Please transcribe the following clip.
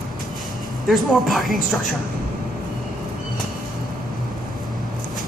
There's more parking structure.